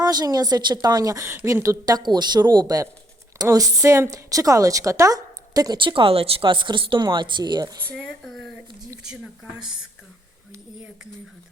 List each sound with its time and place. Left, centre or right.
0.0 s a woman's voice: right
1.8 s a woman's voice: right
5.7 s speech: right
7.9 s a sound: centre
9.0 s a woman's voice: centre